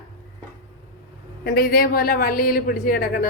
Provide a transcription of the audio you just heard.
ഇതേപോലെ വള്ളിയിൽ പിടിച്ച് കിടക്കണം.